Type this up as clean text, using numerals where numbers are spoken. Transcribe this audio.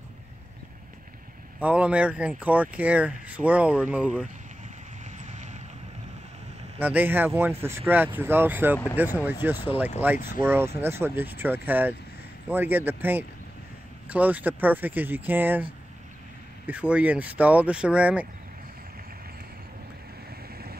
All American Car Care Swirl Remover. Now they have one for scratches also, but this one was just for like light swirls, and that's what this truck had. You want to get the paint close to perfect as you can before you install the ceramic.